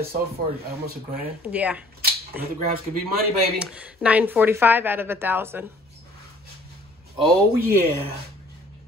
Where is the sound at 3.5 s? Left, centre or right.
Centre.